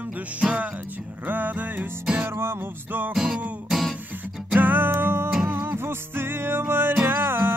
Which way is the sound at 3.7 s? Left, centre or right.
Centre.